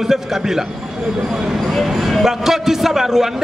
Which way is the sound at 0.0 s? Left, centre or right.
Centre.